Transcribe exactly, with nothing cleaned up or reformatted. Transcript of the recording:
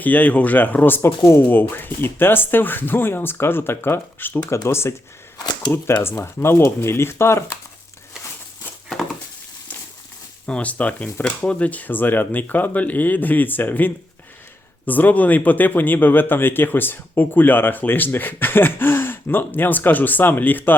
Я його вже розпаковував і тестив. Ну, я вам скажу, така штука досить крутезна. Налобний ліхтар. Ось так він приходить, зарядний кабель. І дивіться, він зроблений по типу, ніби ви там в якихось окулярах лижних. Ну, я вам скажу, сам ліхтар.